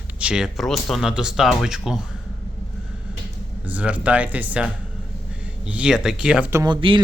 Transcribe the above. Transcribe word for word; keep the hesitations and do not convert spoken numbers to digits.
Чи просто на доставочку. Звертайтеся. Є такі автомобілі.